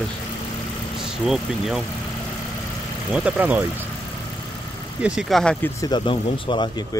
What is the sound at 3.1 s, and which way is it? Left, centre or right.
Speech, centre.